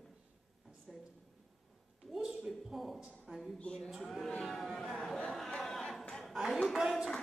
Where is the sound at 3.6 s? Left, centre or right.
Centre.